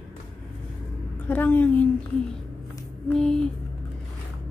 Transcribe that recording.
Sekarang yang ini. Ini.